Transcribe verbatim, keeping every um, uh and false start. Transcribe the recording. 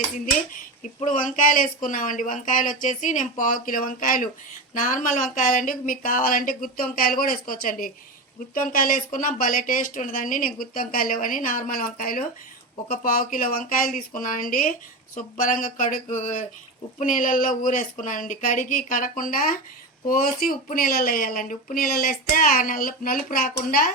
వేసింది. ఇప్పుడు వంకాయలు వేసుకున్నామండి. వంకాయలు వచ్చేసి నేను పావు కిలో వంకాయలు, నార్మల్ వంకాయలు అండి. మీకు కావాలంటే గుత్తి వంకాయలు కూడా వేసుకోవచ్చండి. గుత్తి వంకాయలు వేసుకున్నా భలే టేస్ట్ ఉండదండి. నేను గుత్తి వంకాయలు లేవని నార్మల్ వంకాయలు ఒక పావు కిలో వంకాయలు తీసుకున్నానండి. శుభ్రంగా కడుగు ఉప్పు నీళ్ళల్లో ఊరేసుకున్నానండి. కడిగి కడగకుండా కోసి ఉప్పు నీళ్ళల్లో వేయాలండి. ఉప్పు నీళ్ళల్లో వేస్తే ఆ నలుపు నలుపు రాకుండా.